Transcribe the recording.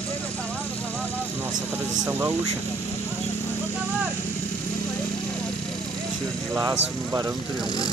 Nossa tradição gaúcha. Tiro de laço no Barão do Triunfo.